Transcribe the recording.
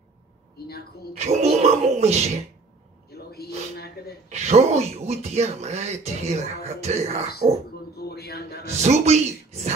Chumuma mumishe. Shoyu tia mai tira te ho. Subi.